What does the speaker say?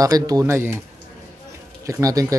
Akin tunay eh. Check natin kay.